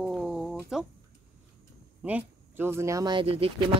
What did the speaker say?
うぞ。ね、上手に雨宿りできてま